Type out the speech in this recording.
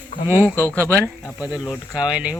હું કહું ખબર, આપણે તો લોટ ખાવાય નહીં.